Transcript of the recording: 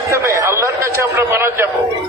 মাধ্যমে আল্লাহর কাছে আমরা পানা যাব।